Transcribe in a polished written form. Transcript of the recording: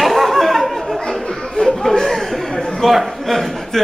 来い。